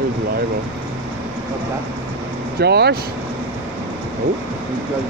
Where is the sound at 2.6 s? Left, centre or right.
Right.